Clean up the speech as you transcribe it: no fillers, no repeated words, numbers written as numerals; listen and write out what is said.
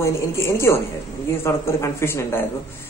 എനിക്ക് തോന്നിയായിരുന്നു. എനിക്ക് തുടക്കം ഒരു കൺഫ്യൂഷൻ ഉണ്ടായിരുന്നു.